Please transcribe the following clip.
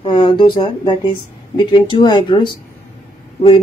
Those are, that is, between two eyebrows we